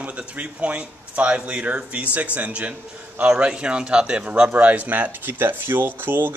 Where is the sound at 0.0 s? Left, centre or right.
Right.